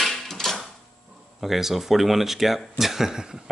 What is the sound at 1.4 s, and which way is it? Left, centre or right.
Speech, centre.